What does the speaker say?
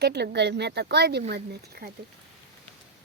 કેટલું ગળ્યું, મેં તો કોઈ દી મધ નથી ખાધું.